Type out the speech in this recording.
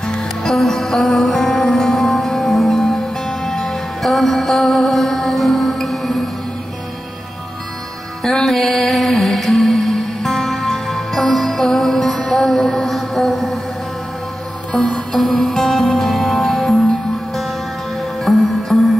Oh, oh, oh, oh, and here I go. Oh, oh, oh, oh, oh, oh, oh, oh, oh.